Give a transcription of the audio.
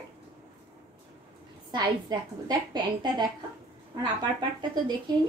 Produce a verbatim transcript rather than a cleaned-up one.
Size দেখাবো। দেখ প্যান্টটা দেখা, আর আপার পার্টটা তো দেখেই।